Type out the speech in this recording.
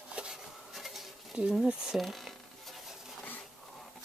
Isn't that sick?